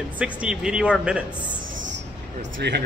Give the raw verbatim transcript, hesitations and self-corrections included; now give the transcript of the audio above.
sixty meteor minutes. Or three hundred.